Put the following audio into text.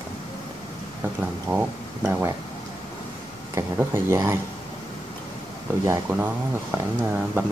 Rất là hố, ba quạt. Cần rất là dài, độ dài của nó là khoảng 30.